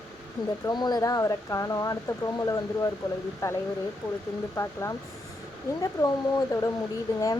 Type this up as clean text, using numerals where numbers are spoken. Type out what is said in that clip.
இந்த ப்ரோமோவில் தான் அவரை காணோம். அடுத்த ப்ரோமோவில் வந்துடுவார் போல இது தலைவர். பொறுத்திருந்து பார்க்கலாம். இந்த ப்ரோமோ இதோட முடியுதுங்க.